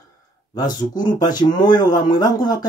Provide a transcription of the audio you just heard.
Vazukuru pachimoyo vamwe vangu.